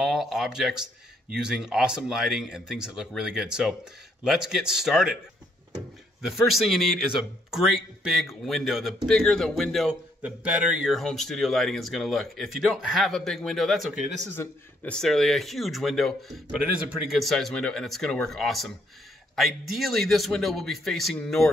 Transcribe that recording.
Objects using awesome lighting and things that look really good. So let's get started. The first thing you need is a great big window. The bigger the window, the better your home studio lighting is going to look. If you don't have a big window, that's okay. This isn't necessarily a huge window, but it is a pretty good sized window and it's going to work awesome. Ideally, this window will be facing north.